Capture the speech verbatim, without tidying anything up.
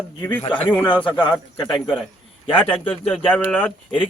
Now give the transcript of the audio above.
जीवित हानी होण्यासारखा हा टँकर आहे. या टँकरच्या ज्या वेळेला एरिक.